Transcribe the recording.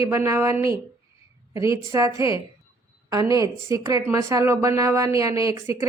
બનાવવાની રીત સાથે અને સિક્રેટ મસાલો બનાવવાની અને એક સિક્રેટ.